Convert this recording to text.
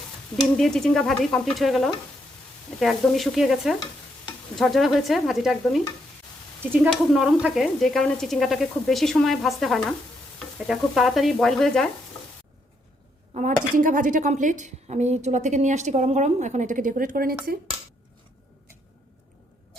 ডিম দিয়ে চিচিঙ্গা ভাজি কমপ্লিট হয়ে গেল। এটা একদমই শুকিয়ে গেছে, ঝরঝরা হয়েছে ভাজিটা একদমই। চিচিঙ্গা খুব নরম থাকে, যে কারণে চিচিঙ্গাটাকে খুব বেশি সময় ভাজতে হয় না, এটা খুব তাড়াতাড়ি বয়েল হয়ে যায়। আমার চিচিঙ্গা ভাজিটা কমপ্লিট। আমি চুলা থেকে নিয়ে আসছি গরম গরম। এখন এটাকে ডেকোরেট করে নিচ্ছি।